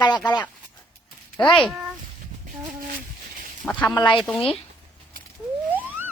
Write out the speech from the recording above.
แล้วก็แล้ว เฮ้ย มาทำอะไรตรงนี้?